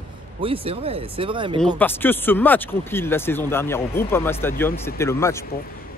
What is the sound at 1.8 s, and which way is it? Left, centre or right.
Speech, centre.